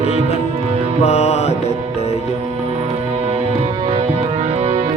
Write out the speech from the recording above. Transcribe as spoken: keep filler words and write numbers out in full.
இறைவன் பாதத்தையும்.